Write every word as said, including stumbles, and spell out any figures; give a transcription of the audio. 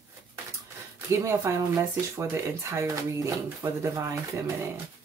Give me a final message for the entire reading for the Divine Feminine.